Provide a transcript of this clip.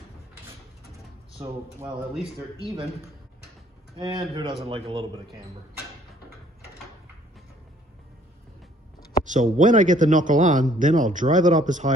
So, well, at least they're even. And who doesn't like a little bit of camber? So when I get the knuckle on, then I'll drive it up as high